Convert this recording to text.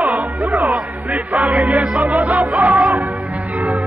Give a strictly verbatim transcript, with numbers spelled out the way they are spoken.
Non, les Parisiens sont nos enfants.